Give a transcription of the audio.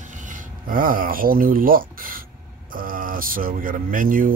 A whole new look. So we got a menu.